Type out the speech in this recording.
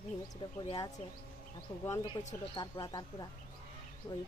ভেঙে চুরে পড়ে আছে, আর খুব গন্ধ করছিল। তারপর ওই।